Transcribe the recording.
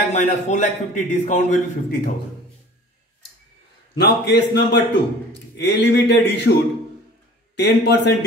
Minus 4,50,000, discount will be 50,000. Now case number 2, A Limited issued 10%